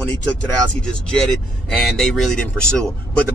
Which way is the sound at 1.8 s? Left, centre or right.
Centre.